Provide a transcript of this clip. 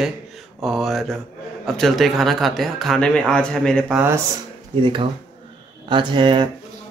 और अब चलते हैं खाना खाते हैं। खाने में आज है मेरे पास, ये दिखाओ, आज है।